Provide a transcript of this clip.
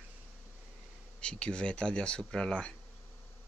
Și chiuveta deasupra la.